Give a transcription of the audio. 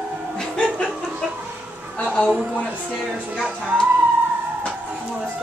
Uh-oh, we're going upstairs. We got time. Come on, let's go.